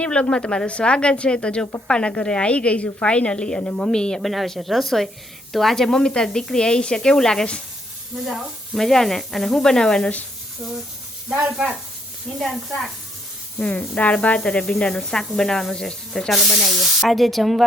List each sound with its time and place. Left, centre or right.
0.0 s a woman's voice: left
4.2 s speech: centre
8.1 s speech: centre
10.6 s speech: centre
11.3 s speech: right
12.4 s speech: centre
13.6 s a woman's voice: left
16.3 s speech: centre